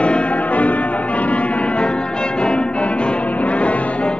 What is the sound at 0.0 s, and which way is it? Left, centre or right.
Music, left.